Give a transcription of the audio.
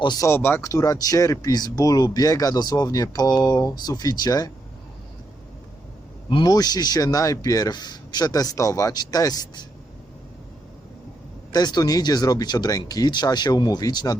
Osoba, która cierpi z bólu, biega dosłownie po suficie, musi się najpierw przetestować. Testu nie idzie zrobić od ręki, trzeba się umówić na